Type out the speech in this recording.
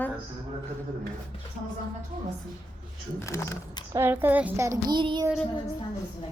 Ben sizi bırakabilirim ya. Sana zahmet olmasın. Çok ne zahmet. Arkadaşlar, giriyorum. Sen de bizimle.